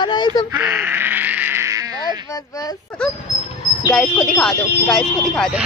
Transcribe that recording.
रहा है सब। बस बस बस, तो गाइस को दिखा दो, गाइस को दिखा दो।